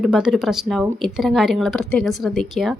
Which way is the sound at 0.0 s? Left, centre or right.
Centre.